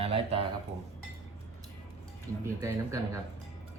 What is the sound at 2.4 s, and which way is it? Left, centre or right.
Speech, centre.